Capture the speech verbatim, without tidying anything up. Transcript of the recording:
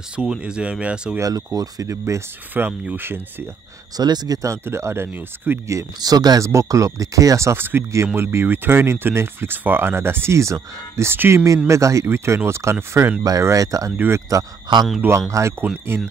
Soon is here, so we are look out for the best from you, Shenseea. So let's get on to the other news, Squid Game. So guys, buckle up. The chaos of Squid Game will be returning to Netflix for another season. The streaming mega hit return was confirmed by writer and director Hwang Dong-hyuk in